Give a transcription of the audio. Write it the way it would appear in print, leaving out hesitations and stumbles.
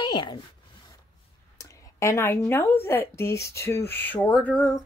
And I know that these two shorter